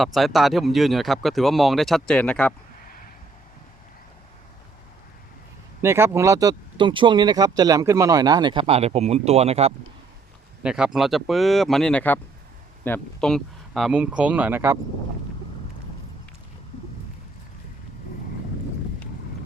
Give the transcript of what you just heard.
สายตาที่ผมยืนอยู่นะครับ ก็ถือว่ามองได้ชัดเจนนะครับ นี่ครับของเราจะตรงช่วงนี้นะครับ จะแหลมขึ้นมาหน่อยนะนี่ครับเดี๋ยวผมหมุนตัวนะครับ เนี่ยครับเราจะปื๊บมานี่นะครับ เนี่ยตรงมุมโค้งหน่อยนะครับ